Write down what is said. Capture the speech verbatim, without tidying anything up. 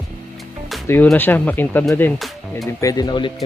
Tuyo na siya, makintab na din. Pwede, pwede na ulit.